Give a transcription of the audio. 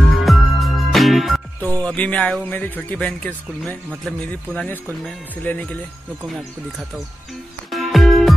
तो अभी मैं आया हूँ मेरी छोटी बहन के स्कूल में, मतलब मेरी पुराने स्कूल में, उसे लेने के लिए। रुको मैं आपको दिखाता हूँ।